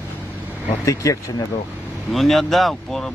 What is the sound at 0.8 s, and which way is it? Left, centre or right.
Speech, left.